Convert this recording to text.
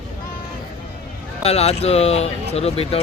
आज सर्व बेताळ.